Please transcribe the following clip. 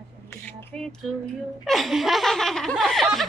And happy to you.